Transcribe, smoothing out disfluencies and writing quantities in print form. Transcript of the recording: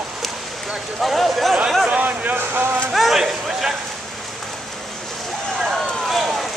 You have time, you have time. Switch, Jack.